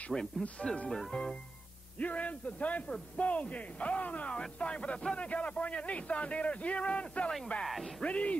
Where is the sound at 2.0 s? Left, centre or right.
Left.